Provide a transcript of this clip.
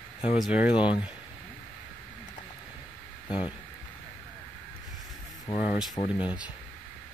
That was very long. About 4 hours 40 minutes.